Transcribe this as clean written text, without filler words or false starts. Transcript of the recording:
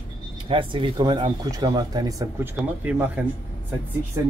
Herzlich willkommen am Kučka Markt, Tanisam Kučka Markt. Wir machen seit 17